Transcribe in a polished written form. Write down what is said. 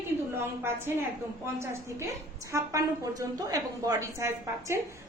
কিন্তু লং পাচ্ছেন একদম 50 থেকে 56 পর্যন্ত এবং বডি সাইজ পাচ্ছেন।